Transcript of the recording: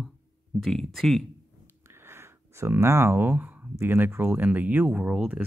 dt. So now the integral in the u world is